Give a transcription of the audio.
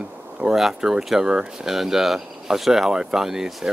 Or after, whichever, and I'll show you how I found these.